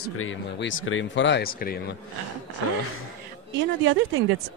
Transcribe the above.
Cream, we scream for ice cream. So. You know, the other thing that's